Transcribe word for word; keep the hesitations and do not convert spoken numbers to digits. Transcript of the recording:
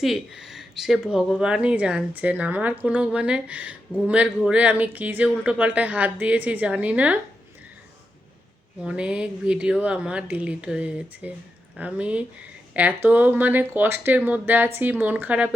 সে ভগবানই জানছেন। আমার কোনো মানে ঘুমের ঘোরে আমি কী যে উল্টো পাল্টায় হাত দিয়েছি জানি না, অনেক ভিডিও আমার ডিলিট হয়ে গেছে। আমি এত মানে কষ্টের মধ্যে আছি, মন খারাপ।